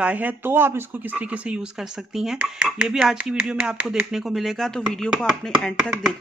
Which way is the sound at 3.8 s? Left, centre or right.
Centre.